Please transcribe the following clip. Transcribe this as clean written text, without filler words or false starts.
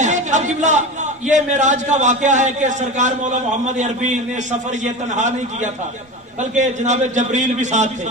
अब किबला ये मेराज का वाकया है कि सरकार मौला मोहम्मद अरबी ने सफर ये तन्हा नहीं किया था, बल्कि जनाब जबरील भी साथ थे।